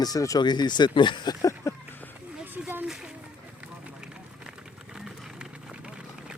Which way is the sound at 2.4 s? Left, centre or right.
Centre.